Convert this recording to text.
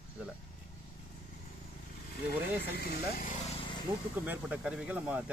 இதில் இது ஒரே சைக்கிளில் 100க்கும் மேற்பட்ட கருவிகள் நம்ம.